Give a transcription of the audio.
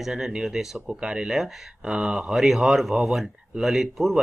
निर्देशकको कार्यालय हरिहर भवन ललितपुर।